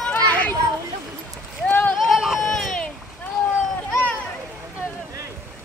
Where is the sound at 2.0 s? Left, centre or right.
Centre.